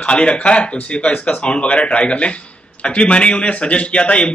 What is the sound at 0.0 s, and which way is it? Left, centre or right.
Speech, left.